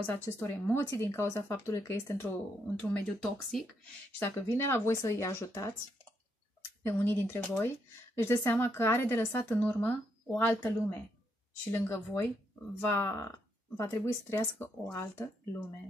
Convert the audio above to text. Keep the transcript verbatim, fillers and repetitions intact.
Acestor emoții, din cauza faptului că este într-o, într-un mediu toxic și dacă vine la voi să îi ajutați, pe unii dintre voi, își dă seama că are de lăsat în urmă o altă lume și lângă voi va, va trebui să trăiască o altă lume.